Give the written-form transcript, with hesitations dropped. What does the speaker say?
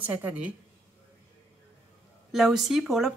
Cette année. Là aussi, pour